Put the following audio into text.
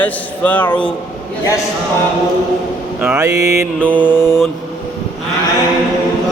ইয়াশফাউ। আইন নুন।